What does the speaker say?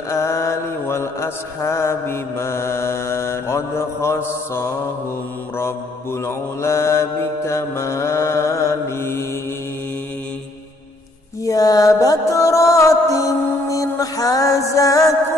الآل والأصحاب من قد خصهم رب العلا بكمال. يا بترات من حازكم.